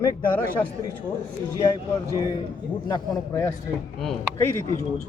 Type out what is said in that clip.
તમે એક ધારાશાસ્ત્રી છો, સીજીઆઈ પર જે બૂટ નાખવાનો પ્રયાસ થયો, કઈ રીતે જુઓ છો?